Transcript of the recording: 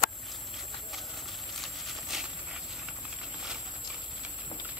(no speech)